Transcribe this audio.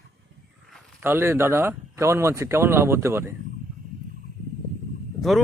তাহলে দাদা কেমন মনে হচ্ছে, কেমন লাভ হতে পারে? ধরুন।